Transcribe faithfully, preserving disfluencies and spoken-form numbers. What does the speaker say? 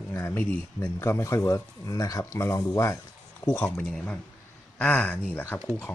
งานไม่ดีเงินก็ไม่ค่อย work นะครับ มาลองดูว่าคู่ครองเป็นยังไงบ้าง อ่า นี่แหละครับคู่ครอง